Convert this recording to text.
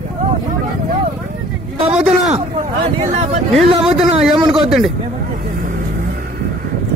నీళ్ళు తాపొద్దునా, ఏమనుకోవద్దండి.